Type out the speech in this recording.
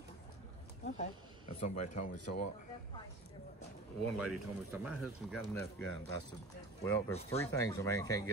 Okay. And somebody told me, so what? One lady told me, so my husband got enough guns. I said, well, there's three things a man can't get.